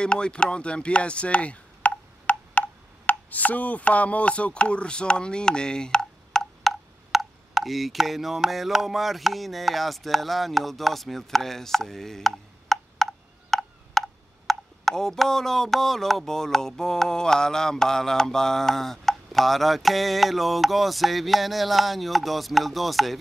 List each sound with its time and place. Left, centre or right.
0.0 s speech: centre
3.1 s chopping: left; by 23.1 s centre